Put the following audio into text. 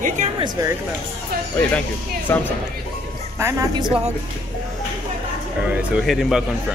Your camera is very close. Oh yeah, thank you. Samsung. Bye, Matthew's vlog. Alright, so we're heading back on.